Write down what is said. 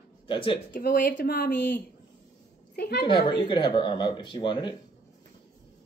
That's it. Give a wave to mommy. Say hi, You could have her arm out if she wanted it.